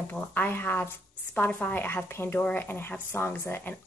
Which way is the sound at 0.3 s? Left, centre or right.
Left.